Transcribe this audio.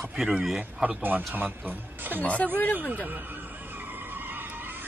커피를 위해 하루 동안 참았던 그 맛. セブンイレブンじゃない？